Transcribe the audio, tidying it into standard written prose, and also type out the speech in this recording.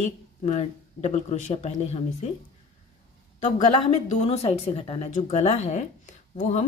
एक double crochet पहले हम इसे, तो अब गला हमें दोनों साइड से घटाना है। जो गला है वो हम।